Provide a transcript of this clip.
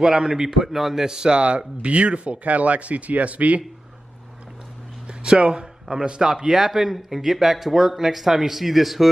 What I'm going to be putting on this beautiful Cadillac CTS-V. So I'm going to stop yapping and get back to work. Next time you see this hood